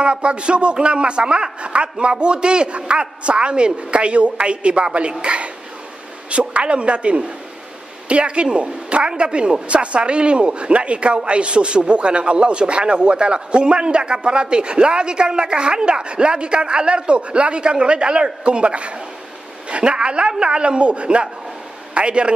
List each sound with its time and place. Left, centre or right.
0.0 s a man's voice: right